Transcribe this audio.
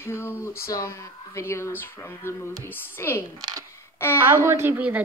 To some videos from the movie Sing. And I'm going to be the